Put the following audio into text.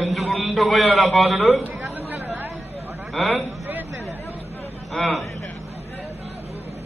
పెంచుకుంటూ పోయాడు ఆ పాదుడు. ఆ? ఆ.